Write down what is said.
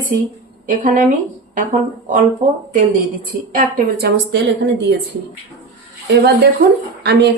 এখানে আমি এখন অল্প তেল দিয়ে দিচ্ছি, 1 টেবিল চামচ তেল এখানে দিয়েছি। এবার দেখুন আমি।